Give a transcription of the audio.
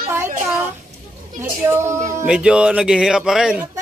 Ito. Medyo naghihirap pa rin.